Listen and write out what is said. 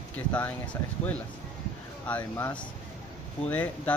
Que estaban en esas escuelas. Además, pude dar